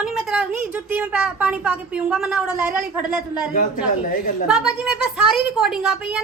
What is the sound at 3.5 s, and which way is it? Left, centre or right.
Speech, left.